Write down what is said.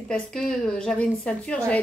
Parce que j'avais une ceinture,